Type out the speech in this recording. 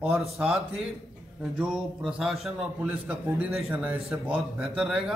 और साथ ही जो प्रशासन और पुलिस का कोऑर्डिनेशन है, इससे बहुत बेहतर रहेगा।